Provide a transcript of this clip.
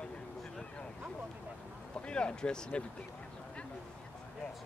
Fucking address and everything.